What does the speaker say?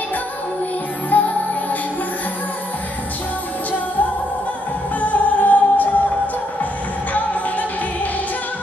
있어.